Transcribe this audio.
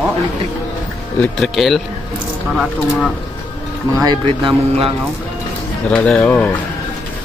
Oh, electric. Electric L. Para atong mga hybrid na mong langaw. Tara oh.